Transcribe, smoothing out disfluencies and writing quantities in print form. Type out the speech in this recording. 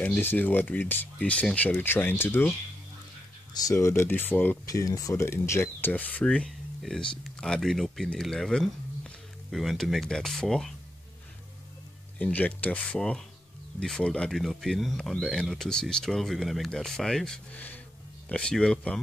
And this is what we're essentially trying to do. So the default pin for the injector 3 is Arduino pin 11. We want to make that 4. Injector 4, default Arduino pin on the NO2C is 12. We're going to make that 5. The fuel pump.